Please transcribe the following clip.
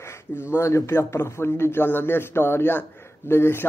In modo più approfondito alla mia storia, ve ne